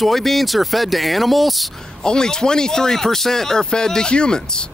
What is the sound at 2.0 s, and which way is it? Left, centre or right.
Speech, centre.